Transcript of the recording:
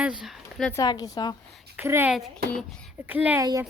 Plecaki są, kredki, kleje.